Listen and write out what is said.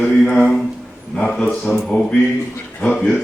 Na tat sambhovi.